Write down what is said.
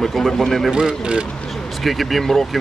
Коли б вони не скільки б їм років.